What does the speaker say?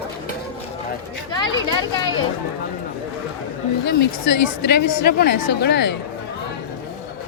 Mix इस्त्र्या बिस्त्र्या पण आहे, सगळं आहे.